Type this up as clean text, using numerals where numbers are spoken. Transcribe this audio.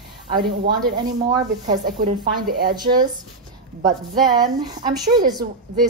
I didn't want it anymore because I couldn't find the edges. But then I'm sure this